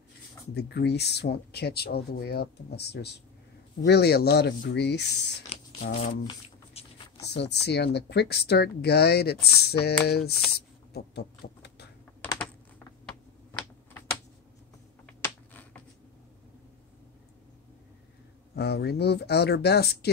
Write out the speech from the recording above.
The grease won't catch all the way up unless there's really a lot of grease. So let's see, on the quick start guide it says remove outer basket.